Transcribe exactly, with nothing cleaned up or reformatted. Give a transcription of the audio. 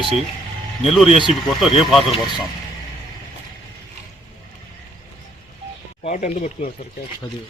చేసి నెల్లూరు ఏసీబీ కోర్టులో రేపు హాజరుపరుస్తాం. పాట ఎంత పట్టుకున్నారు సార్ క్యాష్? పది.